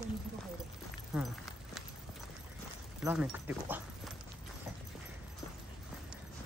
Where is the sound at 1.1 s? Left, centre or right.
Centre.